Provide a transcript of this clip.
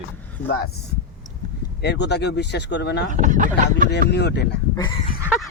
বাস, এর কথা কেউ বিশ্বাস করবে না, টাকলুর এমনি ওঠে না।